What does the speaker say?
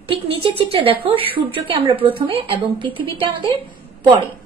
ঠিক নিচের চিত্রে দেখো, সূর্যকে আমরা প্রথমে এবং পৃথিবীটা আমাদের পরে।